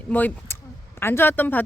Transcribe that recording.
뭐 안 좋았던.